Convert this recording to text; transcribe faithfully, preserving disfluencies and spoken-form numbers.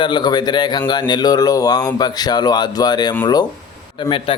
లకు వ్యతిరేకంగా నెల్లూరులో వామపక్షాలు ఆధ్వర్యంలో కోటమిట్ట.